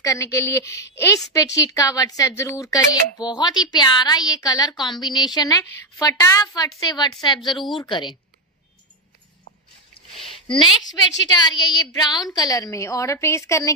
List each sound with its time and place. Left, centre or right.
0.0 s a woman's voice: centre
10.5 s a woman's voice: centre